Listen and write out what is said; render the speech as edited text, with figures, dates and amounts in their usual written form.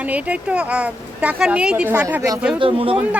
মানে এটা একটু টাকা নিয়েই পাঠাবেন, যেহেতু কম।